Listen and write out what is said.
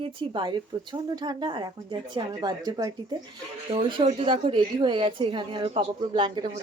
গেছি, বাইরে প্রচন্ড ঠান্ডা, আর এখন যাচ্ছি আমার বার্থডে পার্টিতে। তো ঐশ্বর্য দেখো রেডি হয়ে গেছে এখানে, আর পাপা পুরো ব্ল্যাঙ্কেটের মধ্যে।